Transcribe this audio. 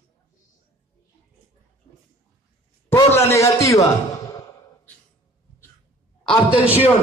Por la negativa. Abstención.